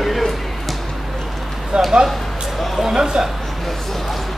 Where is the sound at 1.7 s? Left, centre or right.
Right.